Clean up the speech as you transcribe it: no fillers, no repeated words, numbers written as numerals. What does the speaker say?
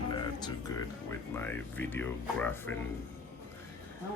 Too good with my videographing.